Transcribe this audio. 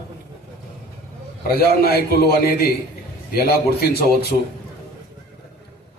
ప్రజానాయకులు అనేది ఎలా గుర్తించవచ్చు?